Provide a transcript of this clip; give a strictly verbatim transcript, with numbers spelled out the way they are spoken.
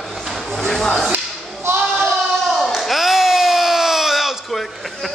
Oh, that was quick.